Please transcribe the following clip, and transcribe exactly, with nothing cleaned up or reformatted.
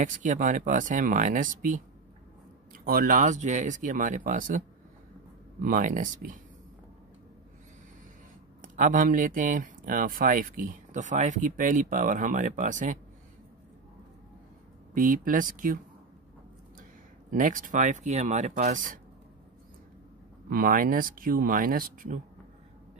Next की हमारे पास है माइनस पी और लास्ट जो है इसकी हमारे पास माइनस पी। अब हम लेते हैं फाइव की, तो फाइव की पहली पावर हमारे पास है p plus q, next five की हमारे पास minus q minus two.